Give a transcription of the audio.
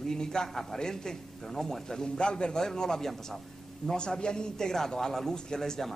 Clínica aparente, pero no muerta. El umbral verdadero no lo habían pasado. No se habían integrado a la luz que les llamaba.